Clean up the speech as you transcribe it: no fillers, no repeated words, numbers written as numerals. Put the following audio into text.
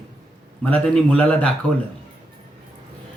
मला त्यांनी मुलाला दाखवलं.